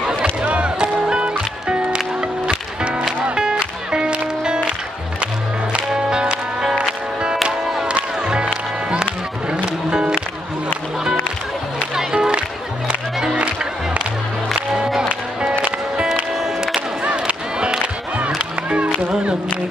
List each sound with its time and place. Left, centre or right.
0.5 s music: right
5.7 s music: right
11.9 s music: centre
12.3 s music: right
17.0 s music: right